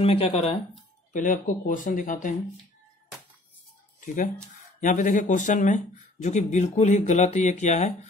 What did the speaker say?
में क्या कर रहा है, पहले आपको क्वेश्चन दिखाते हैं, ठीक है। यहाँ पे देखिए क्वेश्चन में जो कि बिल्कुल ही गलत ये किया है।